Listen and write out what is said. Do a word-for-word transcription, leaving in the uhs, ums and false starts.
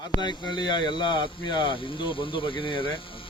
ಮಾದನಾಯಕನಹಳ್ಳಿಯ ಎಲ್ಲ ಆತ್ಮೀಯ ಹಿಂದೂ ಬಂಧು ಭಗಿನಿಯರೇ.